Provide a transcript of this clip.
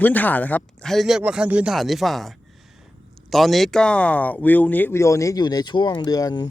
พื้นฐานนะครับ ให้เรียกว่าขั้นพื้นฐานดีฝ่า ตอนนี้ก็วิดีโอนี้อยู่ในช่วงเดือน